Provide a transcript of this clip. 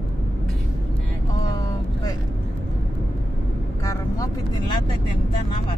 Oh, pe. Karmo pitin lata tem ta na.